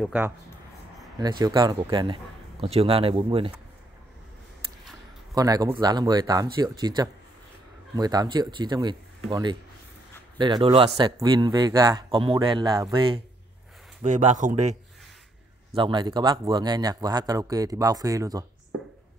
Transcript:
Chiều cao. Đây là chiều cao là của kèn này, còn chiều ngang này 40 này. Con này có mức giá là 18 triệu 900. 18 triệu 900 nghìn. Còn đi. Đây là đôi loa Cerwin Vega có model là V30D. Dòng này thì các bác vừa nghe nhạc vừa hát karaoke thì bao phê luôn rồi.